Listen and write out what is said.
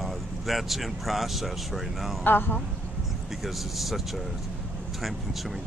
That's in process right now. Because it's such a time-consuming.